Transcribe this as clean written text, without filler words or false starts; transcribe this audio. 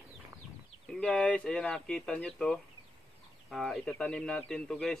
Yun guys, ayan, nakita nyo to. Itatanim natin to guys.